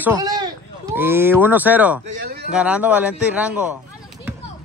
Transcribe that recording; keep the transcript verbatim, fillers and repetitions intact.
Y uno cero. Ganando Valente y Rango.